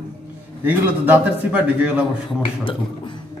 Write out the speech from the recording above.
এগুলো তো দাঁতের চিপা ঢুকে গেল, আবার সমস্যা খুব।